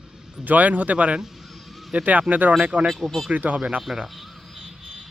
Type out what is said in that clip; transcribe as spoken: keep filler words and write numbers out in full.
Join হতে পারেন। এতে আপনাদের অনেক অনেক উপকৃত হবেন আপনারা।